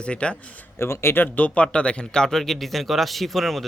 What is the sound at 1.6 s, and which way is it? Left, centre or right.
Speech, left.